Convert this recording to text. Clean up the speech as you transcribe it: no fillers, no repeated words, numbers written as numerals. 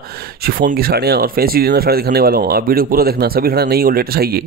Chiffon की साड़ियाँ और फैंसी डिनर साड़ी दिखाने वाला हूँ। आप वीडियो पूरा देखना, सभी साड़ियाँ नई और लेटेस्ट आई है।